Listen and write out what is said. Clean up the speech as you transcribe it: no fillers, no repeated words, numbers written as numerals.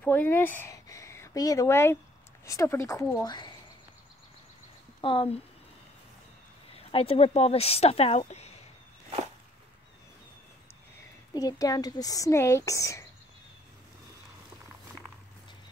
Poisonous, but either way, he's still pretty cool. I have to rip all this stuff out to get down to the snakes.